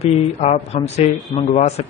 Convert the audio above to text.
भी आप हमसे मंगवा सकते।